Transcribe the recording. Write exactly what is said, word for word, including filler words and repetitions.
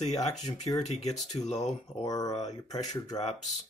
The oxygen purity gets too low or uh, your pressure drops,